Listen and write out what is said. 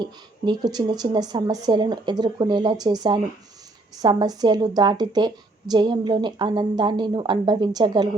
నీకు చిన్న చిన్న సమస్యలను ఎదుర్కొనేలా చేశాను. సమస్యలు దాటితే జయంలోని ఆనందాన్ని నువ్వు అనుభవించగలుగు.